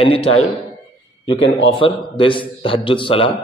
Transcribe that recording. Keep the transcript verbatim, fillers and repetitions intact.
Anytime you can offer this Tahajjud Salah.